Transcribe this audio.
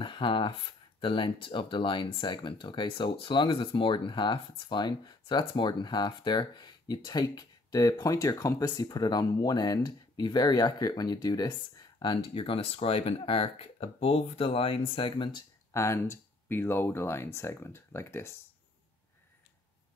Half the length of the line segment. Okay, so long as it's more than half, it's fine. So that's more than half there. You take the point of your compass, you put it on one end. Be very accurate when you do this, and you're going to scribe an arc above the line segment and below the line segment, like this.